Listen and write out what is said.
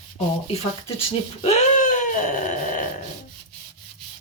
O, i faktycznie.